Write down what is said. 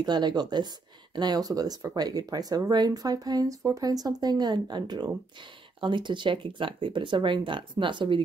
Glad I got this. And I also got this for quite a good price, so around £5, £4 something, and I don't know. I'll need to check exactly, but it's around that, and that's a really